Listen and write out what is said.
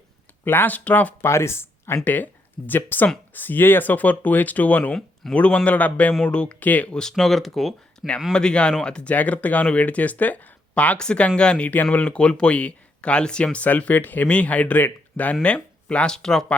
plaster of Paris అంటే gypsum CaSO4 2H2Oను 373 K ఉష్ణోగ్రతకు నెమ్మదిగాను అతి జాగ్రత్తగాను వేడి చేస్తే పాక్షికంగా నీటి అణువులను కోల్పోయి calcium sulphate hemihydrate, దాన్నే ప్లాస్టర్ ఆఫ్